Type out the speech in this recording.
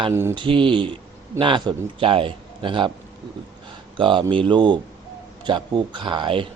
คันที่น่าสนใจนะครับ ก็มีรูป จากผู้ขาย